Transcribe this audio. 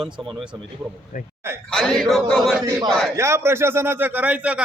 समन्वय समिती प्रमुख. खाली डोकं वरती पाय. या प्रशासनाचं करायचं काय?